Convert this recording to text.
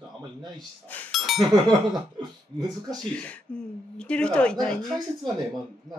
あんまいないしさ。難しいじゃん。うん、似てる人はいないね。解説はね、まあ、